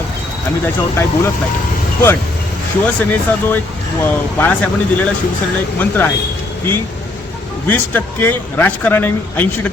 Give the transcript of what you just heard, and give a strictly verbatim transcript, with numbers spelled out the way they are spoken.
आम्ही त्याच्यावर काही बोलत नाही. पण शिवसेनेचा जो एक अ, बाळासाहेबांनी दिलेला शिवसेनेला एक मंत्र आहे की वीस टक्के राजकारण आणि ऐंशी टक्के.